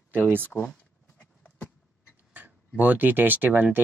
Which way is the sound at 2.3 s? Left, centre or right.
Right.